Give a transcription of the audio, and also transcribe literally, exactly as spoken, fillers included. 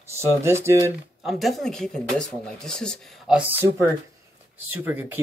So this dude, I'm definitely keeping this one. Like, this is a super, super good keep.